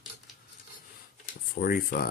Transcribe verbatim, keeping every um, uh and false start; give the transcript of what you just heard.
forty-five.